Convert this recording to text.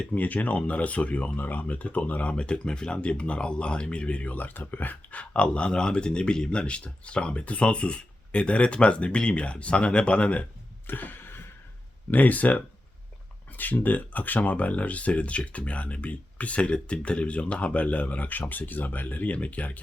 Etmeyeceğini onlara soruyor. Ona rahmet et, ona rahmet etme falan diye bunlar Allah'a emir veriyorlar tabii. Allah'ın rahmeti ne bileyim lan işte. Rahmeti sonsuz. Eder etmez ne bileyim yani. Sana ne bana ne. Neyse. Şimdi akşam haberleri seyredecektim yani. Bir seyrettiğim televizyonda haberler var. Akşam 8 haberleri yemek yerken.